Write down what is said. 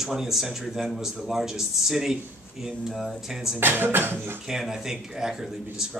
20th century then was the largest city in Tanzania, and it can, I think, accurately be described.